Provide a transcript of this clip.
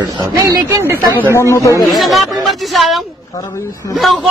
नहीं, लेकिन डिसाइड मैं अपनी मर्जी से आया हूँ।